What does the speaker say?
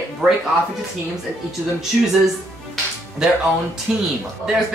Break off into teams and each of them chooses their own team. There's